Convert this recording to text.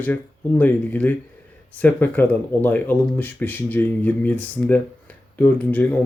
Bununla ilgili SPK'dan onay alınmış 5. ayın 27'sinde, 4. ayın.